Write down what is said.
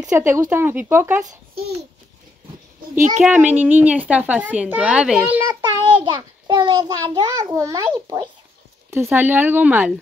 ¿Te gustan las pipocas? Sí. ¿Y qué a menininha está haciendo? A ver. Ella, pero me salió algo mal, pues. ¿Te salió algo mal?